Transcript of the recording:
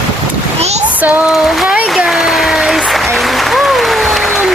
So, hi guys! I'm home!